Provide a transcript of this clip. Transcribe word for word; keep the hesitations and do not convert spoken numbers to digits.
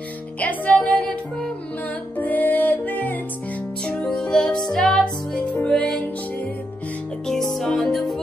I guess I learned it from my parents. True love starts with friendship. A kiss on the